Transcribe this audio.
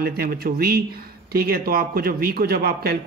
लेते हैं बच्चों v, ठीक है। तो आपको जब v को जब आप